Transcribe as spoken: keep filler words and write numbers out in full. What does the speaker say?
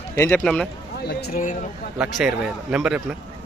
ఏం చెప్పినాంనా? లక్ష ఇరవై. లక్ష ఇరవై ఐదు. నెంబర్ చెప్పిన?